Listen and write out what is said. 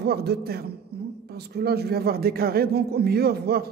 Avoir deux termes, parce que là, je vais avoir des carrés, donc au mieux avoir.